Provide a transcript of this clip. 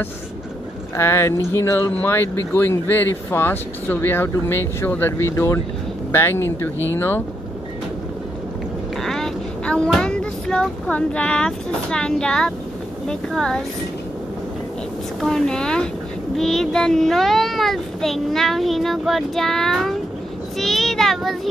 And Hinal might be going very fast, so we have to make sure that we don't bang into Hinal. And when the slope comes, I have to stand up because it's gonna be the normal thing. Now Hinal go down. See, that was